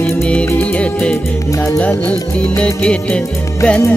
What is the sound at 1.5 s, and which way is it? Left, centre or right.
Music, left.